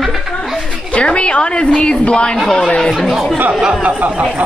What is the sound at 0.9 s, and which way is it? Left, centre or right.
A woman's voice, left.